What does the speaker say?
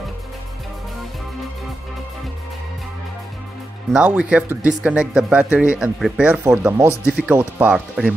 Now we have to disconnect the battery and prepare for the most difficult part,